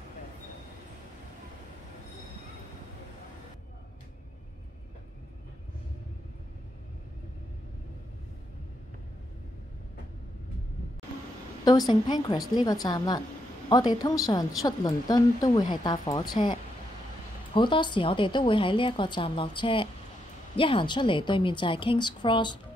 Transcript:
到聖 Pancras 呢個站啦，我哋通常出倫敦都會係搭火車，好多時我哋都會喺呢一個站落車。一行出嚟對面就係 King's Cross。